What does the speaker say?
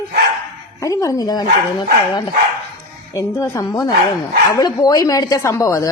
ആരും പറഞ്ഞില്ല കാണിക്കരുത് കേട്ടോ. വേണ്ട, എന്തുവാ സംഭവം അറിയാമോ? അവള് പോയി മേടിച്ച സംഭവം അത്.